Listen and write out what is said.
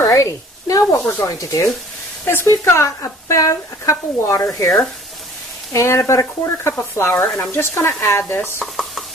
Alrighty, now what we're going to do is we've got about a cup of water here and about a quarter cup of flour, and I'm just going to add this.